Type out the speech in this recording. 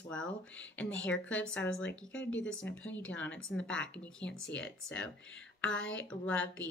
Well. And the hair clips, I was like, you gotta do this in a ponytail and it's in the back and you can't see it. So I love these.